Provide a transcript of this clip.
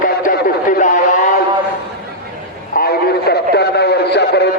त्यांच्या कुस्तीचा आवाज अवघी 97 वर्षापर्यंत.